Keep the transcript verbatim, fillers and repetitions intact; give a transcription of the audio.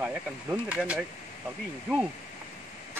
Phải cần lớn thì đấy, tao đi du.